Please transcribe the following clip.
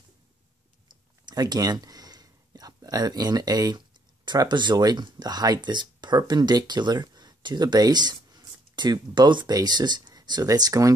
Again, in a trapezoid, the height is perpendicular to the base, to both bases, so that's going